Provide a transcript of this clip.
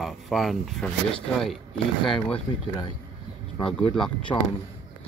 Found from yesterday, he came with me today. It's my good luck charm.